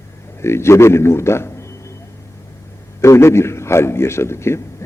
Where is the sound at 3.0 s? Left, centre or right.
Left.